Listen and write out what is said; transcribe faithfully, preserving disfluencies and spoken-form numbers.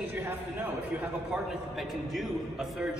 You have to know, if you have a partner that can do a third